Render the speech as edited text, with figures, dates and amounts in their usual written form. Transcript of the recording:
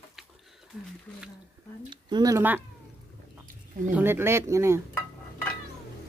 Ini lho, Mak. Tulit-lit ngene.